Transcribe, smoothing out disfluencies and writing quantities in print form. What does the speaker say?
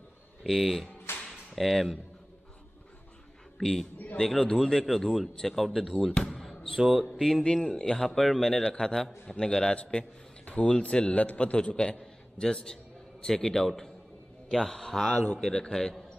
AMP। देख रहे हो धूल, देख रहे हो धूल, check out the धूल। सो 3 दिन यहाँ पर मैंने रखा था अपने गराज पे, धूल से लथपथ हो चुका है। Just check it out, क्या हाल होके रखा है।